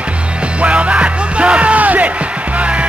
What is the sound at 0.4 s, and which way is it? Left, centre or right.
Music, right.